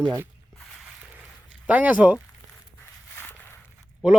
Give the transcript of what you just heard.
땅에서.